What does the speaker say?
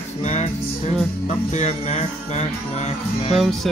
Next, top 10, next, next, next, next.